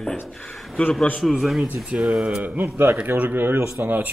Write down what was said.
Есть. Тоже прошу заметить, ну да, как я уже говорил, что она